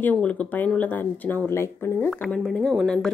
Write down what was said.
Video உங்களுக்கு பயனுள்ளதாக இருந்துச்சுன்னா ஒரு லைக் பண்ணுங்கள், கமெண்ட் பண்ணுங்கள், உங்கள் நண்பர்.